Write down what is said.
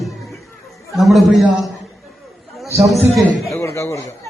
നമ്മുടെ പ്രിയ ഷംസുക്കെ. കൊടുക്കാം കൊടുക്കാം.